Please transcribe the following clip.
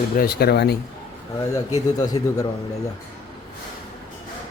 Brush કરવાની. હવે જો કીધું તો સીધું કરવા મળે જો.